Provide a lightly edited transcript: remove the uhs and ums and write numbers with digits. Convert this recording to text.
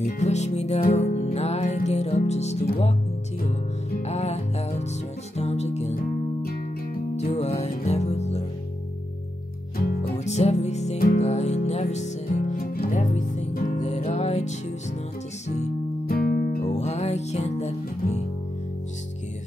You push me down and I get up just to walk into your outstretched arms again. Do I never learn? Oh, it's everything I never say and everything that I choose not to see. Oh, I can't let me be. Just give.